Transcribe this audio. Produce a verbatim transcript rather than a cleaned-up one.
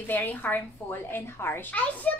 Very harmful and harsh.